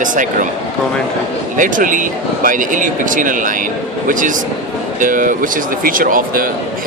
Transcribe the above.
The sacrum. Promontory. Laterally by the iliopectineal line, which is the feature of the